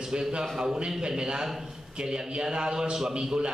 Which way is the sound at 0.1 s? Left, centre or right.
Centre.